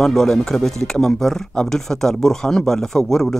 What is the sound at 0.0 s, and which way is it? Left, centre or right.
Speech, centre.